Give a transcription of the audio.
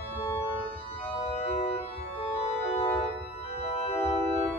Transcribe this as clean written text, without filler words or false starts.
(no speech)